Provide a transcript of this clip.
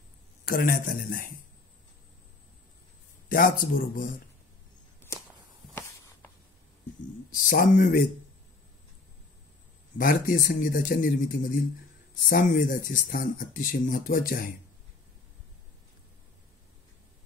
करण्यात आलेला आहे. त्याचबरोबर साम्यवेद, भारतीय संगीताच्या निर्मितीमधील सामवेदाचे स्थान अतिशय महत्त्वाचे आहे.